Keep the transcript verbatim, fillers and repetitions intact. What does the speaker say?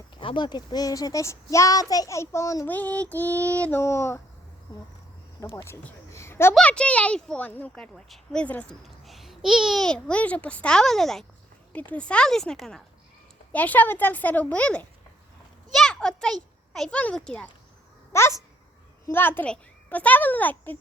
Або підпишетесь, я цей айфон викину. Ну, робочий. Робочий айфон. Ну, коротше, ви зрозуміли. І ви вже поставили лайк, підписались на канал. Якщо ви це все робили, я оцей айфон викидаю. Раз, два, три. Поставили лайк,